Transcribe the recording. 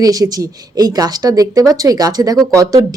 এসেছি। এই গাছটা দেখতে পাচ্ছ? এই গাছে দেখো কত।